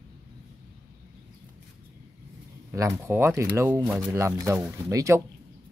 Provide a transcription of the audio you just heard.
Làm khó thì lâu mà làm giàu thì mấy chốc.